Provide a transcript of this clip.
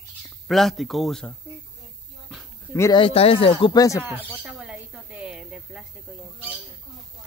Plástico usa. Mire, ahí está ese, ocupe ese, pues. Bota voladitos de plástico y encima.